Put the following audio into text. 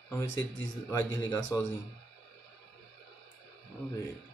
Vamos ver se ele vai desligar sozinho. Vamos ver.